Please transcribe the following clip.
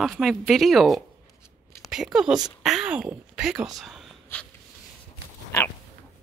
Off my video. Pickles. Ow. Pickles. Ow.